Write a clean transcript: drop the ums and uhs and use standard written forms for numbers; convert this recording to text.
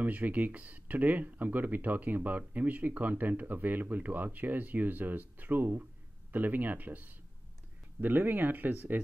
Imagery Geeks. Today I'm going to be talking about imagery content available to ArcGIS users through the Living Atlas. The Living Atlas is